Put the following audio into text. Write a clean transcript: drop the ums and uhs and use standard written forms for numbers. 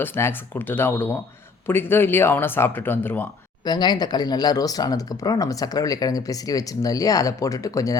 Snacks கொடுத்து தான் விடுவோம். பிடிக்குதோ இல்லையோ அவனும் சாப்பிட்டுட்டு வந்துடுவான். வெங்காயம் தக்காளி நல்லா ரோஸ்ட் ஆனதுக்கப்புறம் நம்ம சக்கரவள்ளி கிழங்கு பிசிறி வச்சுருந்தோம் இல்லையா, அதை போட்டுட்டு கொஞ்சம்.